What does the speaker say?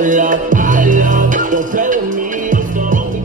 Love, I love, don't play with me. It's the only.